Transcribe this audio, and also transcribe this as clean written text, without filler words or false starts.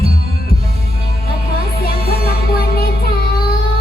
ขอเสียงคนมักมวนแน่เจ้า